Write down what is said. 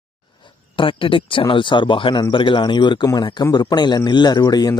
Tractor Tech channel சார்பாக நண்பர்கள் அனைவருக்கும் வணக்கம். விற்பனையில் நெல் அறுவடை.